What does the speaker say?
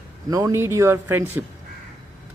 No need your friendship.